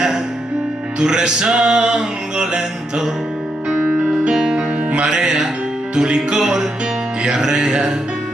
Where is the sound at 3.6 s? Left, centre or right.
Right.